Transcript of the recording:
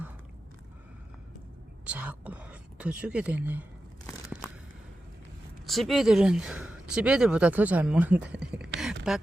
자꾸 더 주게 되네. 집 애들은 집 애들보다 더 잘 먹는다.